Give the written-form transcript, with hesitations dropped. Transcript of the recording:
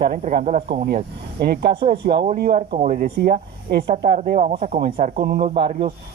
Entregando a las comunidades. En el caso de Ciudad Bolívar, como les decía, esta tarde vamos a comenzar con unos barrios.